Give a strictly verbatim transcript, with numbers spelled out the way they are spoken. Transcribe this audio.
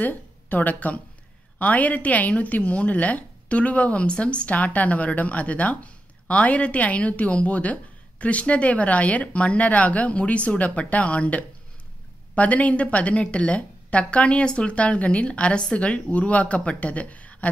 தொடக்கம். ஆயிரத்தி ஐநூற்றி மூணில் துளுவ வம்சம் ஸ்டார்ட் ஆன வருடம் அதுதான். ஆயிரத்தி ஐநூற்றி ஒம்பது கிருஷ்ணதேவராயர் மன்னராக முடிசூடப்பட்ட ஆண்டு. பதினைந்து பதினெட்டில் தக்கானிய சுல்தான்களின் அரசுகள் உருவாக்கப்பட்டது.